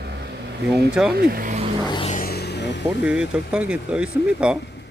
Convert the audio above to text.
용자미 볼이 적당히 떠 있습니다.